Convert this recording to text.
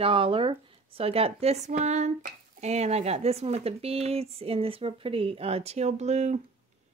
So I got this one, and I got this one with the beads in this real pretty teal blue.